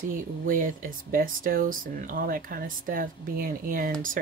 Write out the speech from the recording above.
With asbestos and all that kind of stuff being in